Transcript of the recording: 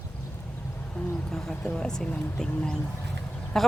Oh, kakatuwa silang tingnan.